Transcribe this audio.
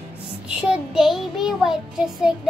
Should they be white just like the